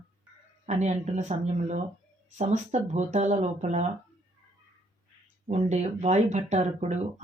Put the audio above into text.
అని అంటున్న సమయంలో సమస్త భూతాల లోపల ఉండే వాయుభట్టారకుడు.